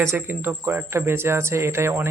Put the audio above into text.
কিন্তু কয়েকটা বেঁচে আছে, এটাই অনেক।